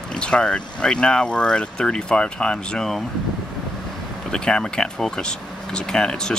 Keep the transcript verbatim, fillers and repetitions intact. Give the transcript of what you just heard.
It's hard. Right now we're at a thirty-five times zoom, but the camera can't focus because it can't, it's just